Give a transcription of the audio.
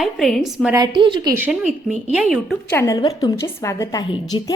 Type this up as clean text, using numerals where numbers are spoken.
Hi friends, Marathi Education with me या YouTube चॅनलवर तुमचे स्वागत आहे, जिथे.